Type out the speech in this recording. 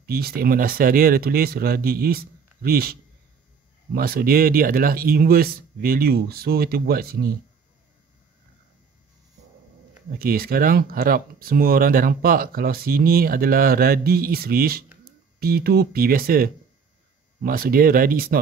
P statement asal dia ada tulis Radi is rich. Maksud dia, dia adalah inverse value. So kita buat sini. Okey, sekarang harap semua orang dah nampak kalau sini adalah Radi is rich, P tu P biasa. Maksud dia Radi is not.